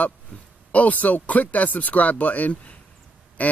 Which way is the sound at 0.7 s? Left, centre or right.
Left.